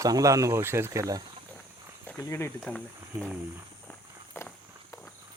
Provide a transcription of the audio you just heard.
चांगला अनुभव शेअर केला आहे. क्लिअरिटी चांगलं आहे.